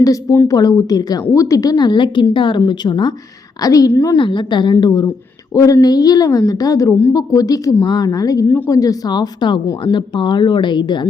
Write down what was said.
2 spoon போல் ஊற்றிருக்கேன். ஊற்றிட்டு நல்லா கிண்ட ஆரம்பித்தோன்னா அது இன்னும் நல்லா திரண்டு வரும். ஒரு நெய்யில் வந்துட்டு அது ரொம்ப கொதிக்குமா, அதனால் இன்னும் கொஞ்சம் சாஃப்டாகும் அந்த பாலோட இது.